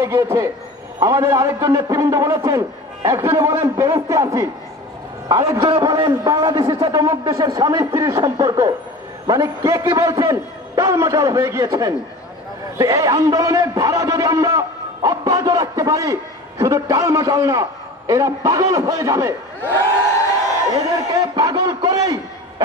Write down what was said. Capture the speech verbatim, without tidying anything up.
গিয়েছে। আমাদের আরেকজন নেতৃবৃন্দ বলেছেন, একজনে বলেন বেহেশতে আছি, আরেকজনে বলেন বাংলাদেশের সাথে অমুক দেশের স্বামী স্ত্রীর সম্পর্ক, মানে কে কি বলছেন টালমাটাল হয়ে গিয়েছেন। তো এই আন্দোলনের ধারা যদি আমরা অব্যাহত রাখতে পারি, শুধু টালমাটাল না, এরা পাগল হয়ে যাবে। এদেরকে পাগল করেই।